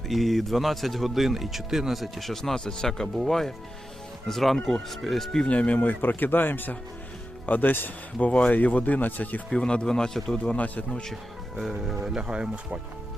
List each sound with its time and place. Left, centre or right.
0.1 s speech: centre
5.5 s speech: left
6.0 s speech: left
8.3 s speech: left
9.5 s speech: left
10.5 s speech: left
11.1 s speech: centre
12.3 s speech: right